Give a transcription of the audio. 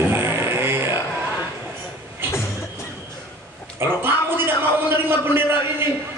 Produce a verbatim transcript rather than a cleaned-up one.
Iya. Kalau kamu tidak mau menerima bendera ini,